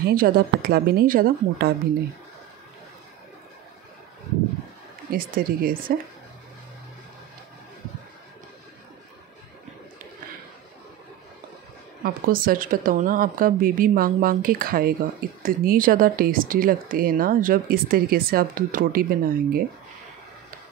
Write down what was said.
है, ज़्यादा पतला भी नहीं, ज़्यादा मोटा भी नहीं, इस तरीके से। आपको सच बताऊँ ना, आपका बेबी मांग मांग के खाएगा, इतनी ज़्यादा टेस्टी लगती है ना जब इस तरीके से आप दूध रोटी बनाएंगे।